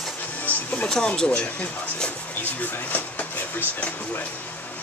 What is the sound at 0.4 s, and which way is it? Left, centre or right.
Music, left.